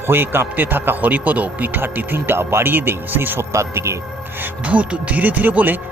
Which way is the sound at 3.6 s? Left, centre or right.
Right.